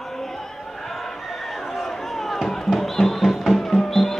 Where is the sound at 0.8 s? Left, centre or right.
Centre.